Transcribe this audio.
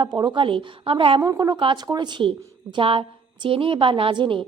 পরকালে আমরা এমন কোনো কাজ করেছি যা জেনে বা না জেনে।